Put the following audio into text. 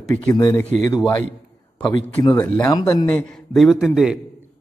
പ്പിക്കുന്നതിന് ഹേതുവായി ഭവിക്കുന്നതെല്ലാം തന്നെ ദൈവത്തിന്റെ.